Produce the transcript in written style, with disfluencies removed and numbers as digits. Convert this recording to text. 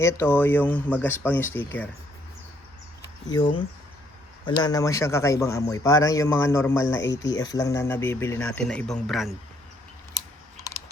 Ito yung magaspang yung sticker. Yung wala naman siyang kakaibang amoy. Parang yung mga normal na ATF lang na nabibili natin na ibang brand.